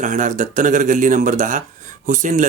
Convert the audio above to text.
राहणार दत्तनगर गल्ली नंबर 10, हुसेन.